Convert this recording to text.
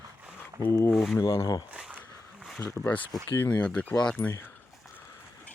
У Міланго. Жеребець спокійний, адекватний.